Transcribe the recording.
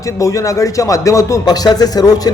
बहुजन आघाडीच्या माध्यमातून पक्षाचे सर्वोच्च.